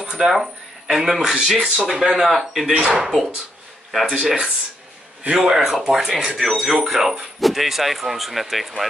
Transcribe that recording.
Gedaan. En met mijn gezicht zat ik bijna in deze pot. Ja, het is echt heel erg apart ingedeeld. Heel krap. Deze zei gewoon zo net tegen mij.